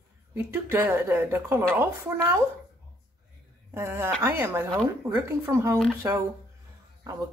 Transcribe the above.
We took the collar off for now. I am at home, working from home, so I will.